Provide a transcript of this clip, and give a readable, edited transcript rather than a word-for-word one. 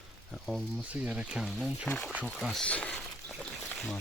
Olması gerekenden çok çok az.